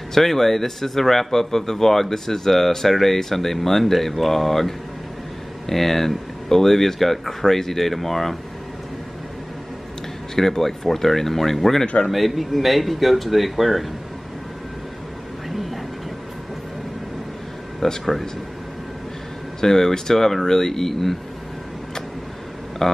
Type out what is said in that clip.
So anyway, this is the wrap up of the vlog. This is a Saturday, Sunday, Monday vlog. And Olivia's got a crazy day tomorrow. She's getting up at like 4:30 in the morning. We're gonna try to maybe go to the aquarium. Why do you have to get up at 4:30 in the morning? That's crazy. So anyway, we still haven't really eaten.